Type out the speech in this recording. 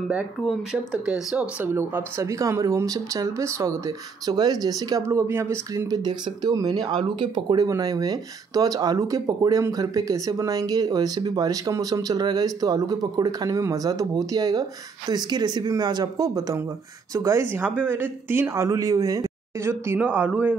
Back to home chef. तो कैसे हो आप सभी लोग, आप सभी का हमारे home chef channel पे स्वागत है। सो गाइस, जैसे कि आप लोग अभी यहाँ पे स्क्रीन पे देख सकते हो, मैंने आलू के पकौड़े बनाए हुए हैं। तो आज आलू के पकौड़े हम घर पे कैसे बनाएंगे, वैसे भी बारिश का मौसम चल रहा है गाइस, तो आलू के पकौड़े खाने में मज़ा तो बहुत ही आएगा। तो इसकी रेसिपी मैं आज आपको बताऊंगा। सो गाइस, यहाँ पे मैंने 3 आलू लिए हुए हैं। ये जो तीनों आलू हैं।